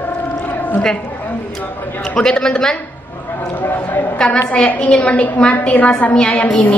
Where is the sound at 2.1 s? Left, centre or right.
Centre.